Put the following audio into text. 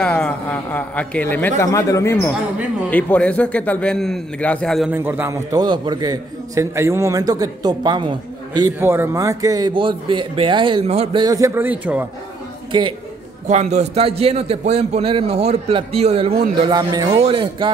A que le metas más de lo mismo. A lo mismo. Y por eso es que tal vez, gracias a Dios, no engordamos todos, porque hay un momento que topamos. Y por más que vos veas el mejor, yo siempre he dicho, va, que cuando está lleno te pueden poner el mejor platillo del mundo, las mejores carnes.